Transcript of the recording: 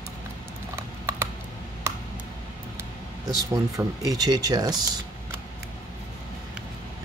This one from HHS.